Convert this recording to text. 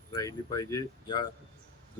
राहिली पाहिजे. या.